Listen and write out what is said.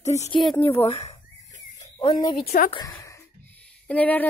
Дрючки от него. Он новичок. И, наверное,